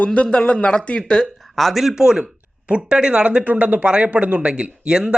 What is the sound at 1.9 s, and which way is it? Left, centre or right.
Speech, centre.